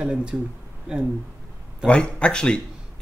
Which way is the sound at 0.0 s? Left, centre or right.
Centre.